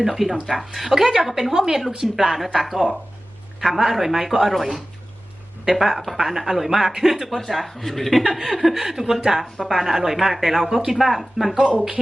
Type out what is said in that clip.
เนาะพี่น้องจ๋าโอเคจ้ะก็เป็น homemade ลูกชิ้นปลาเนาะจ้ะก็ ถามว่าอร่อยไหมก็อร่อย แต่ป้าปะปาน่ะอร่อยมาก ทุกคนจ๋า ทุกคนจ๋าปะปาน่ะอร่อยมาก แต่เราก็คิดว่ามันก็โอเค